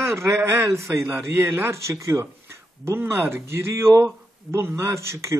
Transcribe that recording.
Reel sayılar, y'ler çıkıyor. Bunlar giriyor, bunlar çıkıyor.